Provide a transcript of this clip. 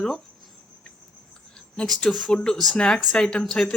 Next food snacks items అయితే.